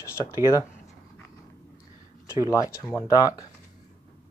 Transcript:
Stuck together. Two light and one dark.